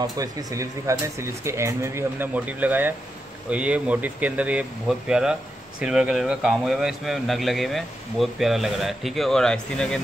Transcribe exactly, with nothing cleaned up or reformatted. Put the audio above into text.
आपको इसकी स्लीव्स दिखाते हैं। स्लीव्स के एंड में भी हमने मोटिव लगाया है और ये मोटिव के अंदर ये बहुत प्यारा सिल्वर कलर का काम हुआ है, इसमें नग लगे हुए हैं, बहुत प्यारा लग रहा है, ठीक है। और आस्तीना के।